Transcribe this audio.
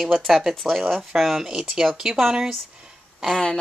What's up? It's Layla from ATL Couponers, and